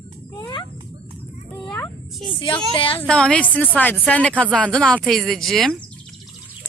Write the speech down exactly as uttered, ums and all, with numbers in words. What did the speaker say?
Beyaz, beyaz, Siyah beyaz. Tamam, hepsini saydı. Sen de kazandın. Al teyzeciğim.